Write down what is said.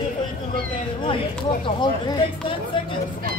You can look at it. You talk the whole game. It takes 10 seconds.